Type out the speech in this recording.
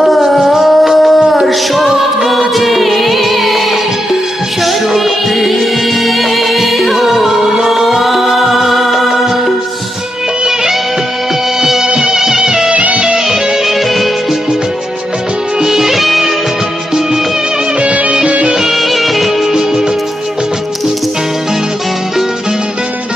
স্বপ্ন যে সত্যি হলো আজ।